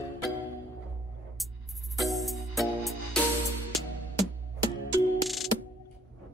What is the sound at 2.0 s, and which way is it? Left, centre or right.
Music, centre.